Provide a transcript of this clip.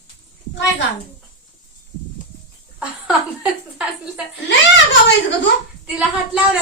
काय काम लय आगावायचं का तू? तिला हात लावला.